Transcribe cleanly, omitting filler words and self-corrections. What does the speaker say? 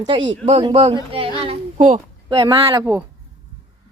เจ้าอีกเบิ่งเบิ่ง ผู้เอื้อยมาแล้วผู้